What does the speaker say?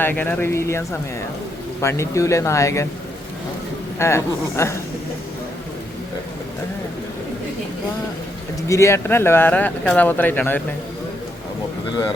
നായകനെ റിവീൽ ചെയ്യാൻ സമയമായ പണിറ്റൂലെ നായകൻ. ഗിരിയേട്ടനല്ല, വേറെ കഥാപാത്രമായിട്ടാണോ വരുന്നത്? അത് മൊത്തത്തിൽ വേറെ.